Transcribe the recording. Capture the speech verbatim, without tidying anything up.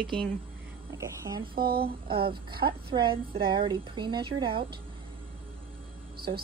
Taking like a handful of cut threads that I already pre-measured out. So